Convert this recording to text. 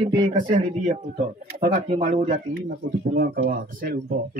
Mimpi kasih lidi aku tu. Bangat nyu malu di ati aku tepunga kawa kasih lumpok.